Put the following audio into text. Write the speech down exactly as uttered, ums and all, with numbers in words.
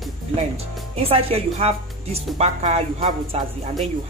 You blend. Inside here you have this ubaka, you have utazi, and then you